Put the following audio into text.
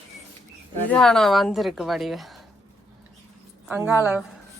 இது ஆனா வந்திருக்கு வடிவு அங்கால.